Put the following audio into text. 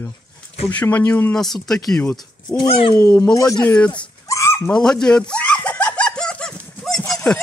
В общем, они у нас вот такие вот. О, молодец! Молодец!